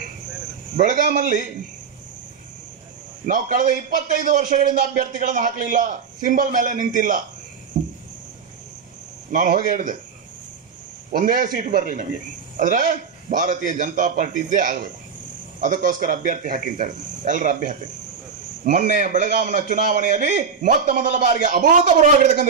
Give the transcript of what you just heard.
ಬೆಳಗಾಮಲ್ಲಿ ನಾವು ಕಳೆದ 25 ವರ್ಷಗಳಿಂದ ಅಭ್ಯರ್ಥಿಗಳನ್ನು ಹಾಕಲಿಲ್ಲ, ಸಿಂಬಲ್ ಮೇಲೆ ನಿಂತಿಲ್ಲ. ನಾನು ಹೋಗಿ ಹೇಳಿದೆ, ಒಂದೇ ಸೀಟ್ ಬರಲಿ ನಮಗೆ, ಆದರೆ ಭಾರತೀಯ ಜನತಾ ಪಾರ್ಟಿ ಇದ್ದೇ ಆಗಬೇಕು, ಅದಕ್ಕೋಸ್ಕರ ಅಭ್ಯರ್ಥಿ ಹಾಕಿ ಅಂತ ಹೇಳಿದೆ. ಎಲ್ಲರ ಅಭ್ಯರ್ಥಿ. ಮೊನ್ನೆ ಬೆಳಗಾವಿನ ಚುನಾವಣೆಯಲ್ಲಿ ಮೊತ್ತ ಮೊದಲ ಬಾರಿಗೆ ಅಭೂತಪೂರ್ವವಾಗಿರ್ತಕ್ಕಂಥ.